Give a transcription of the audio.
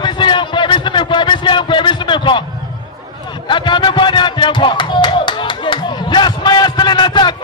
Ebi si yɛn kɔ, ebi si mi kɔ, ebi si yɛn kɔ, ebi si mi kɔ. Ɛka mi kɔ ne adeɛ kɔ. Yes, Maya still in attack.